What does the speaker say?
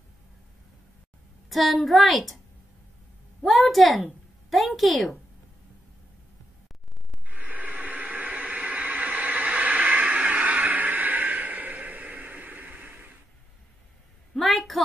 Turn right. Well done. Thank you. Michael.